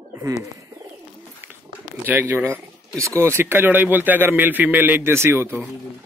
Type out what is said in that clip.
Jack जोड़ा, इसको सिक्का जोड़ा ही बोलते हैं अगर मेल फीमेल एक जैसी हो तो।